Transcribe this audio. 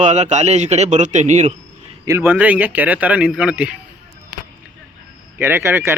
College ಕಡೆ ಬರುತ್ತೆ ನೀರು. ಇಲ್ಲಿ ಬಂದರೆ ಹಿಂಗೆ ಕೆರೆ ಥರ ನಿಂತ್ಕೊಳತಿ, ಕೆರೆ ಕೆರೆ ಕೆರೆ.